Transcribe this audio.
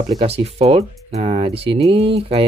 Aplikasi Fold. Nah, di sini kayak